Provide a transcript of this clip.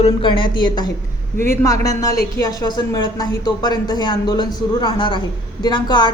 करण्यात येत आहेत. विविध मागण्यांना लेखी आश्वासन मिळत नाही तोपर्यंत हे आंदोलन सुरू राहणार आहे. दिनांक 8.